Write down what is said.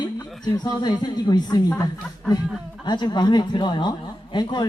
지금 서서히 생기고 있습니다. 네, 아주 마음에 들어요. 앵콜.